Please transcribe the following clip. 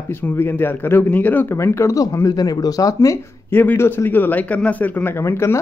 आप इस मूवी का इंतजार कर रहे हो कि नहीं कर रहे हो, कमेंट कर दो। हम मिलते हैं वीडियो साथ में। ये वीडियो अच्छी लगी तो लाइक करना, शेयर करना, कमेंट करना।